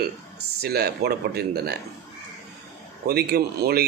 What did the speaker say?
சில போடப்பட்டிருந்தன. கொதிக்கும் மூலிகை.